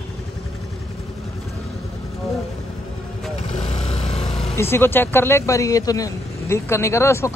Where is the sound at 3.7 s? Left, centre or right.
Left.